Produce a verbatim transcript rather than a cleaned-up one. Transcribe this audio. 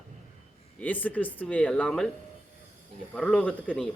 இயேசு கிறிஸ்துவே அல்லாமல் நீங்கள் பரலோகத்துக்கு நீங்கள்.